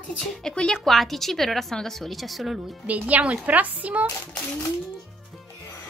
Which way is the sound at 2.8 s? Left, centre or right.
Right.